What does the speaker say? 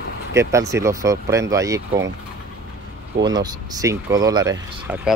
¿Qué tal si los sorprendo allí con unos $5 acá?